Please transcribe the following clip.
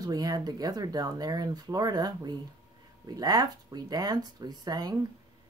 We had together down there in Florida. We laughed, we danced, we sang.